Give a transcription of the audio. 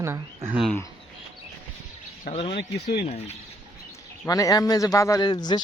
না। হ্যাঁ, সাধারণ মানে কিছুই নাই। মানে এমনি যে বাজারে যে।